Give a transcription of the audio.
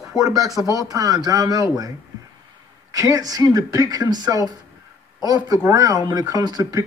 Quarterbacks of all time, John Elway, can't seem to pick himself off the ground when it comes to